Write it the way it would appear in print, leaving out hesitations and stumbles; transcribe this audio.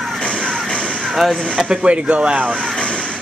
That was an epic way to go out.